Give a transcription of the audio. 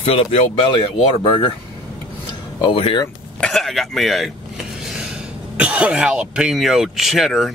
Filled up the old belly at Whataburger over here. I got me a jalapeno cheddar.